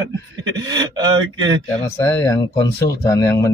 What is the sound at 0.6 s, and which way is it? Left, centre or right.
Speech, centre.